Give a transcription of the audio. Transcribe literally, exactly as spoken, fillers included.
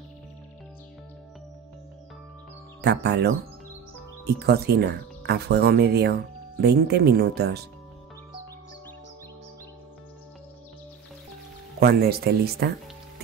Tápalo y cocina a fuego medio veinte minutos. Cuando esté lista,